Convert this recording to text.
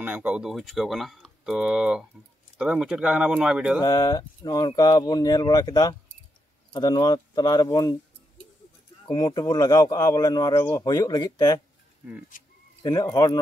ᱚᱱᱮ ᱚᱱᱠᱟ ᱩᱫᱩᱜ ᱦᱩᱭ ᱪᱩᱠᱟᱹᱣ ᱠᱟᱱᱟ᱾ ᱛᱚ ᱛᱚᱵᱮ ᱢᱩᱪᱟᱹᱫ ᱠᱟᱜ ᱠᱟᱱᱟ ᱵᱚᱱ ᱱᱚᱣᱟ ᱵᱷᱤᱰᱤᱭᱳ ᱫᱚ᱾ ᱱᱚᱜᱼᱚ ᱱᱚᱝᱠᱟ ᱵᱚᱱ ᱧᱮᱞ ᱵᱟᱲᱟ ᱠᱮᱫᱟ᱾ ᱟᱫᱚ ᱱᱚᱣᱟ ᱛᱟᱞᱟ ᱨᱮᱵᱚᱱ ᱠᱩᱢᱩᱴ ᱵᱚᱱ ᱞᱟᱜᱟᱣ ᱠᱟᱜᱼᱟ ᱵᱚᱞᱮ ᱱᱚᱣᱟ ᱨᱮᱵᱚ ᱦᱩᱭᱩᱜ ᱞᱟᱹᱜᱤᱫ ᱛᱮ᱾ ᱛᱤᱱᱟᱹᱜ ᱦᱚᱲ᱾